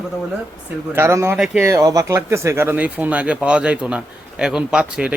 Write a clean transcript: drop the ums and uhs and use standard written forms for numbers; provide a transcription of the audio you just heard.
কথা বলে সেল করে। কারণ অনেকে অবাক লাগতেছে, কারণ এই ফোন আগে পাওয়া যাইতো না, এখন পাচ্ছে। এটা।